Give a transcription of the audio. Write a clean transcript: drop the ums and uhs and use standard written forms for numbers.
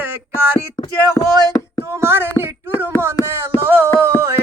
কার ইচ্ছে হয় তোমার নিঠুর মনে লয়।